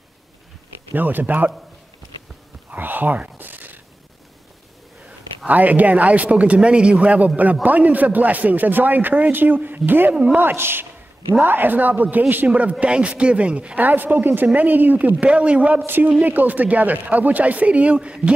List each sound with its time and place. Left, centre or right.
0.9 s a man's voice: right
2.7 s whispering: right
5.5 s a man's voice: right
10.5 s a woman's voice: right
12.4 s a man's voice: right
13.7 s a man's voice: right
15.2 s a man's voice: right